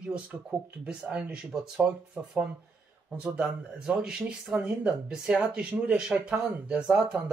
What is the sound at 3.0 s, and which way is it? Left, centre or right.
Speech, centre.